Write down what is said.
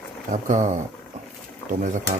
ครับก็ ต้มได้สักพัก